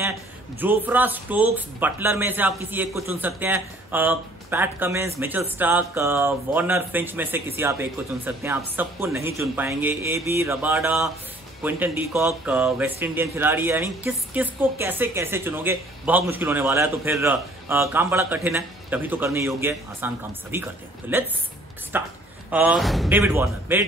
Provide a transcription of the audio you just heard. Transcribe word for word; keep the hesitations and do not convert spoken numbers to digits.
हैं। Jofra, Stokes, Buttler में से आप किसी एक को चुन सकते हैं। Pat Cummins, Mitchell Starc, Warner, Finch में से किसी आप एक को चुन सकते हैं। आप सबको नहीं चुन पाएंगे। A B, Rabada, Quinton de Kock, West Indian खिलाड़ी, I mean किस किस को कैसे कैसे चुनोगे, बहुत मुश्किल होने वाला है। तो फिर आ, काम बड़ा कठिन है, तभी तो करने योग्य है, आसान काम सभी करते हैं। तो let's start. David Warner, मेरी।